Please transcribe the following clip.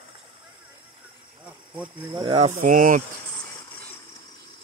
É a fonte.